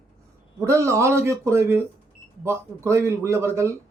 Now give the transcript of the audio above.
உடல் ஆரோக்கிய குறைவில் உள்ளவர்கள்.